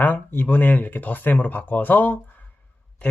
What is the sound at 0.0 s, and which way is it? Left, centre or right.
Speech, left.